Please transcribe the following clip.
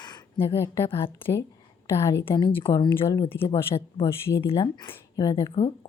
দেখো একটা পাত্রে, একটা হাঁড়িতে আমি গরম জল ওদিকে বসিয়ে দিলাম। এবার দেখো।